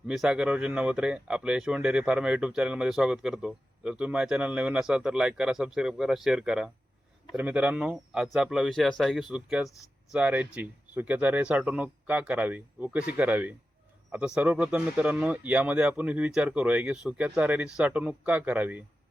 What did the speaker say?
मी सागर अर्जुन नवत्रे आपल्या Yashwant dairy form YouTube चॅनलमध्ये स्वागत करतो. जर तुम्ही माझ्या चॅनल नवीन असाल तर लाईक करा, सबस्क्राईब करा, शेअर करा. तर मित्रांनो, आजचा आपला विषय असा आहे की सुक्या चाऱ्याची साठवणूक का करावी व कशी करावी. आता सर्वप्रथम मित्रांनो, यामध्ये आपण विचार करूया की सुक्या चाऱ्याची साठवणूक का करावी.